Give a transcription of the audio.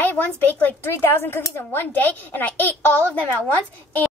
I once baked like 3,000 cookies in one day, and I ate all of them at once. And